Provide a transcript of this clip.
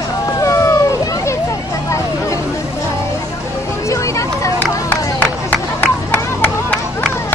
Enjoy that so much.